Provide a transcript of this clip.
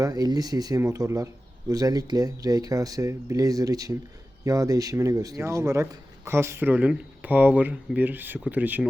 50 cc motorlar, özellikle RKS Blazer için yağ değişimini göstereceğim. Yağ olarak Castrol'ün Power bir scooter için.